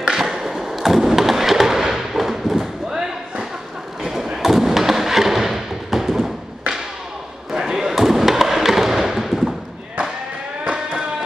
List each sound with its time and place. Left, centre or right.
0.1 s fireworks: centre
4.4 s a sound: centre
7.5 s basketball bounce: right
7.9 s music: centre
10.6 s music: right